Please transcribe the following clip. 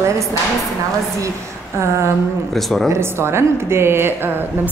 Leve strane se nalazi restoran gde nam